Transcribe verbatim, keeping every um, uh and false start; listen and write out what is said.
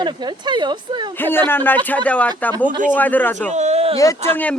별 차이 없어요. 행여나 날 찾아왔다 못 보고 가더라도 예정에.